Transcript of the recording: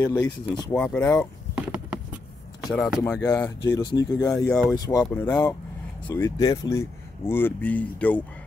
Laces and swap it out. Shout out to my guy, Jay the Sneaker Guy. He always swapping it out. So it definitely would be dope.